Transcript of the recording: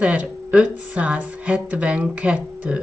1572.